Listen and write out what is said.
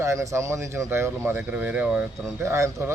ఆయనకు సంబంధించిన డ్రైవర్లు మా దగ్గర వేరే ఉంటే ఆయనతో.